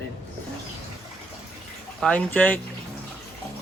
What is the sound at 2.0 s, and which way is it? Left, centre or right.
Speech, centre.